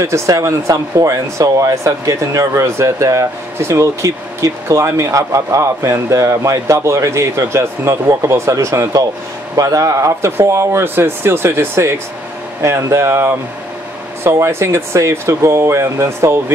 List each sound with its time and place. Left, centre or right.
0.0 s speech: right